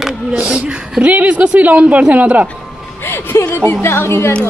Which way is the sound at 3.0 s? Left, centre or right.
Left.